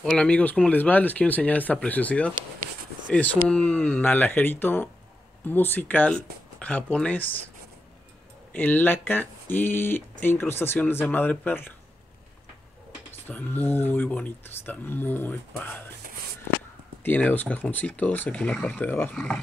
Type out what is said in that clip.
Hola amigos, ¿cómo les va? Les quiero enseñar esta preciosidad. Es un alajerito musical japonés en laca y incrustaciones de madre perla. Está muy bonito, está muy padre. Tiene dos cajoncitos aquí en la parte de abajo.